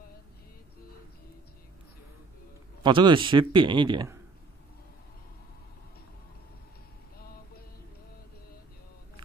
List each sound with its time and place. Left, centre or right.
2.8 s a man's voice: centre